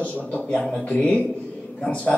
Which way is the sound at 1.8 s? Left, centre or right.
Left.